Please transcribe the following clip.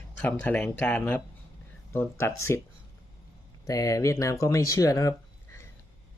คำแถลงการณ์นะครับ โดนตัดสิทธิ์ แต่เวียดนามก็ไม่เชื่อนะครับ